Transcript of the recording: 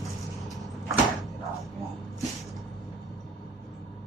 Grabe.